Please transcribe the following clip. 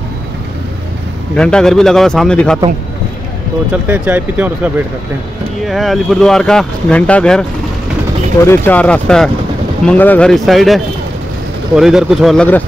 घंटा घर भी लगा हुआ सामने दिखाता हूँ। तो चलते हैं, चाय पीते हैं और उसका वेट करते हैं। ये है अलीपुरद्वार का घंटा घर और ये चार रास्ता है। मंगला घर इस साइड है और इधर कुछ और लग रहा है।